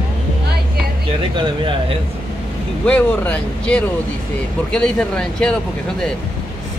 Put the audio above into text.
Ay, qué rico. Qué rico le mira eso. Huevo ranchero, dice. ¿Por qué le dicen ranchero? Porque son de